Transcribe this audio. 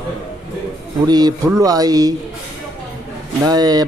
우리 블루아이 나의.